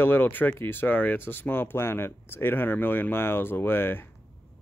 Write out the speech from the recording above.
A little tricky, sorry. It's a small planet. It's 800 million miles away.